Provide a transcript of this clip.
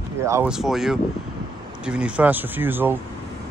Hours for you, giving you first refusal.